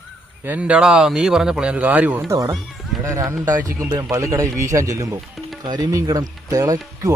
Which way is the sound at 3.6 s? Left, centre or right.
Right.